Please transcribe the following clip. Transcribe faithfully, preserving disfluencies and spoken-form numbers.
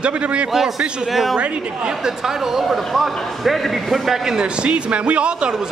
W W E four officials were ready to give the title over to Pac. They had to be put back in their seats, man. We all thought it was